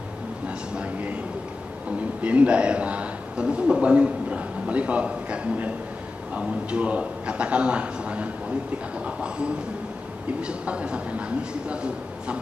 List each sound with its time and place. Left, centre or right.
0.5 s a sound: right
2.2 s a man's voice: right
10.4 s a man's voice: centre